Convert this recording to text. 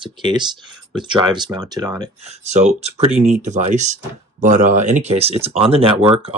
Case with drives mounted on it. So it's a pretty neat device. But in any case, it's on the network.